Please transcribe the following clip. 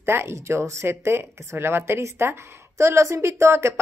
Y yo, Sete, que soy la baterista. Entonces los invito a que